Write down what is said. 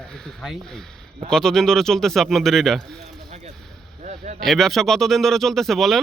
একটু খাই এই। কতদিন ধরে চলতেছে আপনাদের এটা? এই ব্যবসা কতদিন ধরে চলতেছে বলেন?